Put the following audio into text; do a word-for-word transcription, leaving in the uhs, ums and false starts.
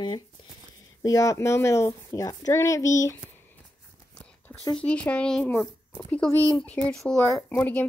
We got Melmetal, we got Dragonite V, Toxtricity Shiny, more Morpeko V, Period Full Art, Mordegon.